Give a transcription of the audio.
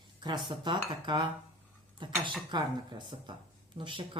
Красота така, така шикарна красота. Ну, шикарна.